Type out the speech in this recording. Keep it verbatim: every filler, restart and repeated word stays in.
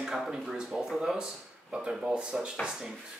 Company brews both of those, but they're both such distinct.